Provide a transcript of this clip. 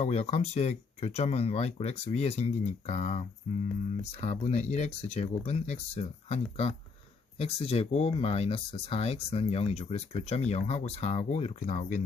하고 역함수의 교점은 y equal x 위에 생기니까 4분의 1x 제곱은 x 하니까 x제곱 마이너스 4x는 0이죠. 그래서 교점이 0하고 4하고 이렇게 나오겠네요.